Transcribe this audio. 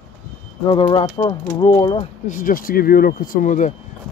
Another wrapper, a roller. This is just to give you a look at some of the